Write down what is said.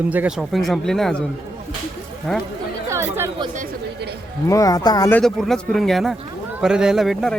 तुमचं काय शॉपिंग संपली ना अजून? हां. चल चल बोलताय सगळीकडे. मग आता आलोय तर पूर्णच फिरून घ्या ना, परत यायला भेटणार आहे.